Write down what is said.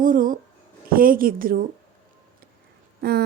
ಅವರು ಹೇಗಿದ್ದರು?